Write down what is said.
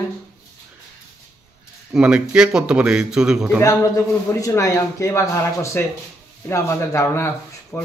মানে কে করতে পারে এই চুরি ঘটনা? এটা আমরা তো কোনো পরিচয় নাই, কে বা কারা করছে এটা আমাদের ধারণা।